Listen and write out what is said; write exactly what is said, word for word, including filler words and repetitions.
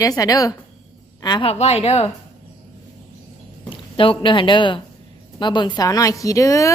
เด้อซะเด้อ อาพับไว้เด้อ ตกเด้อหันเด้อ มาเบิ่งสาวน้อยขี้ดื้อ